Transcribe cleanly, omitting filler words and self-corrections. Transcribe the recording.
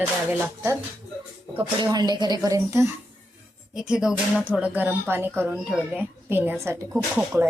द्यावे लागतात. कपडे भांडे करेपर्यंत इथे दोघींना थोडं गरम पाणी करून ठेवले पिण्यासाठी. खूप खोकला.